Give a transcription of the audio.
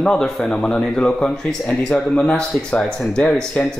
Another phenomenon in the Low Countries, and these are the monastic sites, and there is Gent.